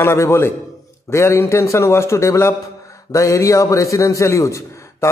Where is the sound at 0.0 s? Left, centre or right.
Left.